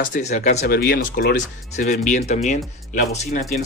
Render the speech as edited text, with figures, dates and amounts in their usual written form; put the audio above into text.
Se alcanza a ver bien, los colores se ven bien también. La bocina tiene